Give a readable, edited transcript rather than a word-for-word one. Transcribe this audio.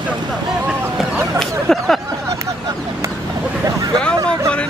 வேகமா.